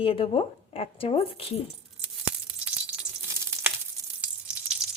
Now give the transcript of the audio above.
দিয়ে দেবো 1 চামচ ঘি।